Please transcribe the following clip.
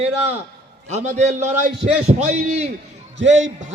এরা আমাদের লড়াই শেষ হয়নি। যেই।